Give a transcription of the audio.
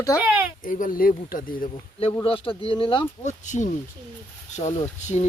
এইবার লেবুটা দিয়ে দেবো, লেবুর রসটা দিয়ে নিলাম। ও চিনি, চলো চিনি।